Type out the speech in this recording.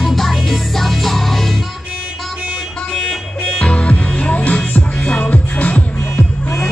Everybody, it's okay. Hey, chocolate cream.